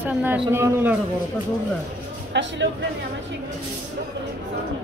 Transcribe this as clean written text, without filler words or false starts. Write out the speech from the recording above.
Национальный. Bor, opa, zo'rlar. Кошелек larni ham.